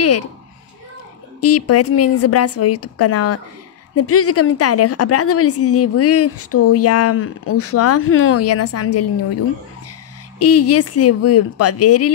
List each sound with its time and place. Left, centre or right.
1.4 s a woman's voice: left
10.4 s a woman's voice: left